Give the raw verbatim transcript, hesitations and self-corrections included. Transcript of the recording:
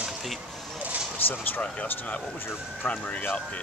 Compete. Seven strikeouts tonight. What was your primary out pitch?